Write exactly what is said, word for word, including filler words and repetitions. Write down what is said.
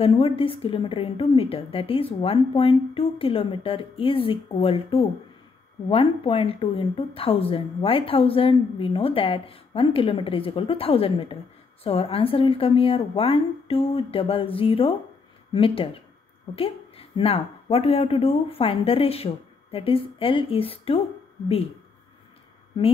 Convert this kilometer into meter, that is one point two kilometer is equal to one point two into thousand. Why thousand? We know that one kilometer is equal to thousand meter. So our answer will come here one two double zero meter. Okay. Now what we have to do? Find the ratio, that is L is to B.